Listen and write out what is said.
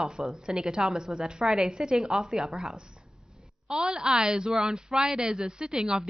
Lawful. Tanika Thomas was at Friday's sitting of the Upper House. All eyes were on Friday's sitting of